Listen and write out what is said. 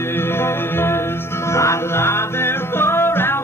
I'd lie there for